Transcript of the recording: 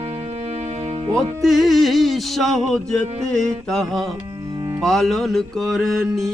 অতি সহজেতেই তাহা পালন করে।